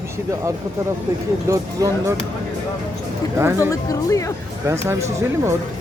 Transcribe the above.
Bir şey de arka taraftaki 414 yani Ortalık kırılıyor. Ben sana bir şey söyleyeyim mi? O